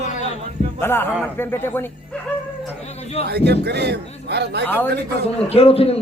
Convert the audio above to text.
भला हम मंडपेम बेटे कोनी। आवनी तो केरो छू।